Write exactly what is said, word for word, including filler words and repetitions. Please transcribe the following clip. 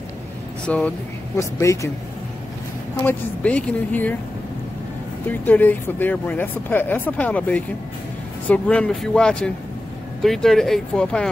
So what's bacon? How much is bacon in here? three thirty-eight for their brand. That's a that's a pound of bacon. So Grim, if you're watching, three thirty-eight for a pound.